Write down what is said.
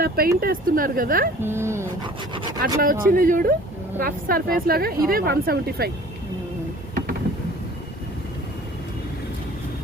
Paint వేస్తున్నారు కదా, అట్లా వచ్చింది చూడు, రఫ్ సర్ఫేస్ లాగా. ఇదే 175.